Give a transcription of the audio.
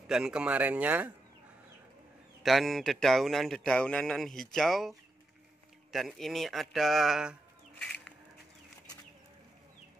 Dan kemarinnya, dan dedaunan-dedaunan hijau. Dan ini ada.